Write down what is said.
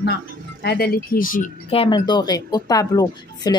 هذا اللي كيجي كامل doré و طابلو. في.